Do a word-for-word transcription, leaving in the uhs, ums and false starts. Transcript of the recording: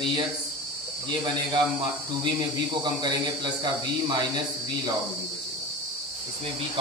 X, ये बनेगा to we में वी को कम करेंगे प्लस का v minus v log v बचेगा, इसमें v।